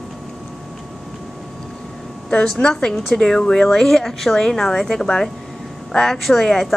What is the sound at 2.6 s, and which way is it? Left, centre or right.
Speech, left.